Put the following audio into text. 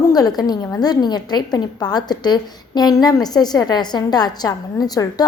உங்களுக்கு நீங்கள் வந்து ட்ரை பண்ணி பார்த்துட்டு என்ன மெசேஜ் சென்ட் ஆச்சா அப்படின்னு சொல்லிட்டு.